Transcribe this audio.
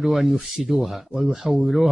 أن يفسدوها ويحولوها.